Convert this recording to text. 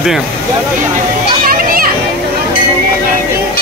हैं।